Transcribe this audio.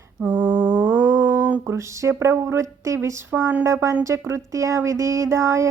ఓం కృష్య ప్రవృత్తి విశ్వాండ పంచకృత్య విధిదాయ.